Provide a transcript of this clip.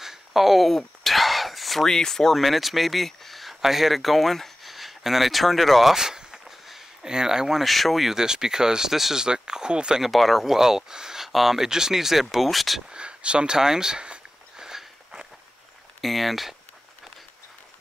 Oh, 3-4 minutes maybe I had it going, and then I turned it off. And I want to show you this because this is the cool thing about our well. It just needs that boost sometimes. And